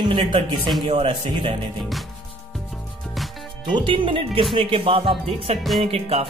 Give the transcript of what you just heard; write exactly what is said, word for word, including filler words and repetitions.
Minute तक घिसेंगे और ऐसे ही रहने देंगे। दो तीन मिनट घिसने के बाद आप देख सकते हैं कि काफी।